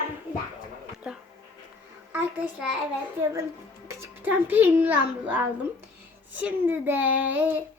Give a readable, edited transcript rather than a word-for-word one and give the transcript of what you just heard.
Bir dakika. Arkadaşlar, evet, yanım küçük bir tane peynir aldım. Şimdi de.